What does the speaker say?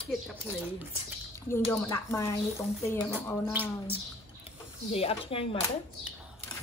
ជាតិកាភ្លី យើងយកមកដាក់បាយមួយពងទាបងអូនអើយ និយាយអត់ឆ្ងាញ់មកទេ។